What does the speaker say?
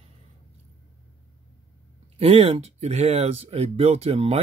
And it has a built-in